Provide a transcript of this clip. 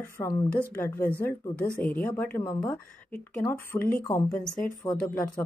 From this blood vessel to this area, but remember it cannot fully compensate for the blood supply.